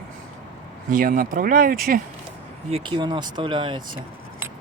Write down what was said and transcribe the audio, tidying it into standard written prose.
Є направляючі, в які вона вставляється.